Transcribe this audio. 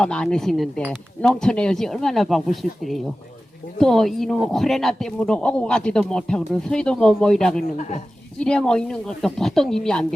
많으시는데 농촌에 요새 얼마나 바쁘실 때래요. 또 이놈 코로나 때문에 오고 가지도 못하고 서희도 못 모이라 그러는데 이래 모이는 것도 보통 힘이 안 돼.